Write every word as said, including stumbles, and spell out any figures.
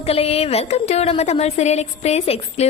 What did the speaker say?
மக்களே, welcome to நம்ம Tamil serial express. Exclusive.